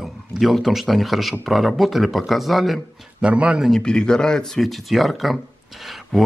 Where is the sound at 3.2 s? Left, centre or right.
Centre.